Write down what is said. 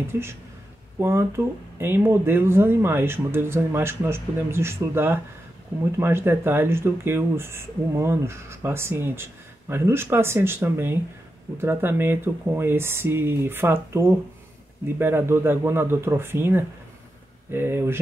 Quanto em modelos animais que nós podemos estudar com muito mais detalhes do que os humanos, os pacientes. Mas nos pacientes também, o tratamento com esse fator liberador da gonadotrofina, o